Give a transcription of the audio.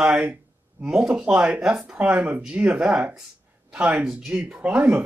I multiply f prime of g of x times g prime of